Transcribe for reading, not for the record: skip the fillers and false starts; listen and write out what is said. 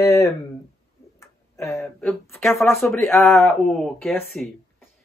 Eu quero falar sobre o QSI.